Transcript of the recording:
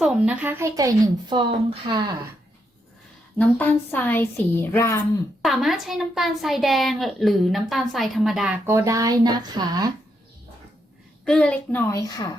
สมนะคะไข่ไก่1ฟองค่ะ น้ำตาลทรายสีรำสามารถใช้น้ำตาลทรายแดงหรือน้ำตาลทรายธรรมดาก็ได้นะคะ เกลือเล็กน้อยค่ะ